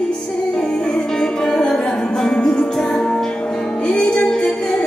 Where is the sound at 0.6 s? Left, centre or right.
Centre.